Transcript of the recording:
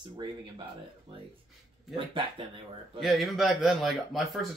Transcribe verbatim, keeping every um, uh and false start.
Raving about it, like, Yeah. like back then they were. But. Yeah, even back then, like my first.